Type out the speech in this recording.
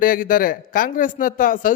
ಸೇರ್ಪಡೆಯಾಗಿದ್ದಾರೆ. ಕಾಂಗ್ರೆಸ್ನತ್ತ.